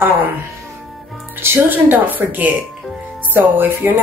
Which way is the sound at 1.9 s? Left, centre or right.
Right.